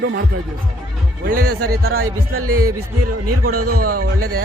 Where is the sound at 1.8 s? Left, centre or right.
Right.